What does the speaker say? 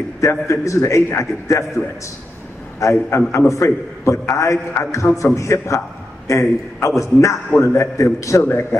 Death threats. This is an 8. I get death threats. I'm afraid. But I come from hip hop, and I was not going to let them kill that guy.